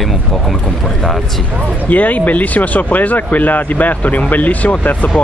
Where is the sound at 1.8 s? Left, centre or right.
Left.